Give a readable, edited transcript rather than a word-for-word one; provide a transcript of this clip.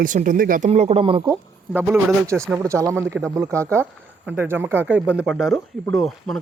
ఉంటుంది. గతంలో కూడా మనకు డబ్బులు విడుదల చేసినప్పుడు చాలామందికి డబ్బులు కాక, అంటే జమ కాక ఇబ్బంది పడ్డారు. ఇప్పుడు మనకు.